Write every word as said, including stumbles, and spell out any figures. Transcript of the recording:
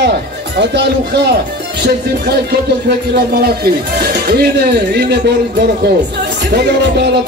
התהלוכה של שמחה עם קוטוש בקריית מלאכי. הנה, הנה בוריס בורוכוב. תודה רבה.